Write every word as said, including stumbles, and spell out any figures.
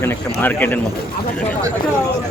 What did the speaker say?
এখানে একটা মার্কেটের মতো।